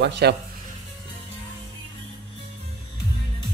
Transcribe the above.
Bác xem.